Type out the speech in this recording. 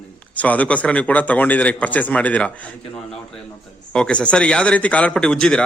So ಅದಕ್ಕೋಸ್ಕರ ನೀವು ಕೂಡ ತಗೊಂಡಿದ್ದೀರಾ, ಈಗ ಪರ್ಚೇಸ್ ಮಾಡಿದ್ದೀರಾ. ಅದಕ್ಕೆ ನಾವು ಟ್ರಯಲ್ ನೋಡ್ತಾ ಇದ್ದೀವಿ. Okay sir. Sir, ಯಾವ್ದೇ ರೀತಿ ಕಾಲರ್ ಪಟ್ಟಿ ಉಜ್ಜಿದ್ದೀರಾ?